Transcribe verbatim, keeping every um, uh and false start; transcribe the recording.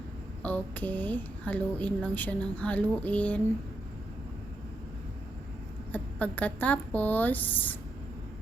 Okay, haluin lang siya ng haluin. At pagkatapos,